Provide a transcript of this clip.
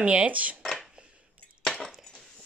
Mieć.